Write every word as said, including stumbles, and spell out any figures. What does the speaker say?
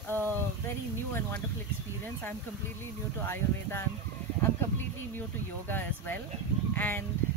A very new and wonderful experience. I'm completely new to Ayurveda. I'm, I'm completely new to yoga as well. And